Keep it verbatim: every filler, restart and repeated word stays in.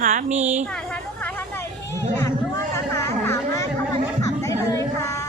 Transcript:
คะมี ค่ะถ้าลูกค้าท่านใดที่อยากร่วมนะคะ สามารถเข้ามาที่ขับได้เลยค่ะ